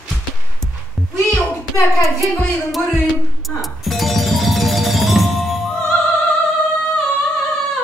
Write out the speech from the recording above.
Wiý, o gitmäkä gel bir gyzyň göreýin. Ha.